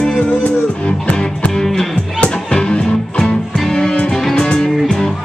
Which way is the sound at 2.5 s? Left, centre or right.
Left.